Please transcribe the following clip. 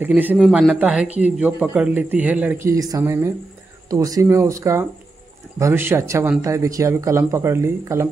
लेकिन इसी में मान्यता है कि जो पकड़ लेती है लड़की इस समय में, तो उसी में उसका भविष्य अच्छा बनता है। देखिए अभी कलम पकड़ ली, कलम।